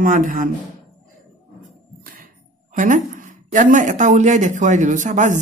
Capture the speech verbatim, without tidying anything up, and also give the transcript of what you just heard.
সমাধান হয়নে? ইয়াত মই এটা উলিয়াই দেখুৱাই দিলো, চাবা।